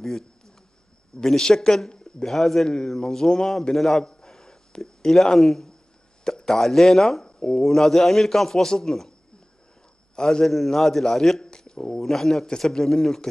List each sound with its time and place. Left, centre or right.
1.1 s a man's voice: centre
4.1 s a sound: centre
6.2 s a man's voice: centre
10.1 s a man's voice: centre